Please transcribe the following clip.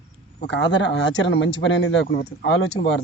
ఒక ఆచరణ మంచి పని అనేది లేకుండా పోతుంది. ఆలోచన.